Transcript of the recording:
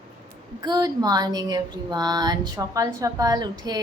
Good morning everyone. সকাল সকাল উঠে।